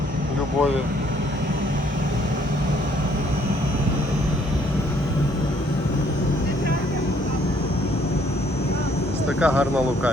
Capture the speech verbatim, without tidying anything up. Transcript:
Любові. Ось така гарна локація.